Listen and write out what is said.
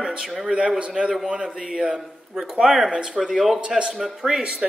Remember, that was another one of the requirements for the Old Testament priests, that